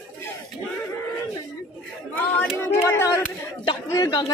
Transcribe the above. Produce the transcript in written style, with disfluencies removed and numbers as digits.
Ani mo buat dakpil.